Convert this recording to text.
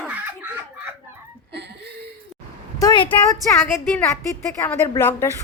তো এটা হচ্ছে আগের দিন রাত্রির থেকে আমাদের ব্লগটা।